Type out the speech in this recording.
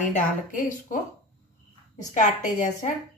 डाल के इसका आटे जैसा।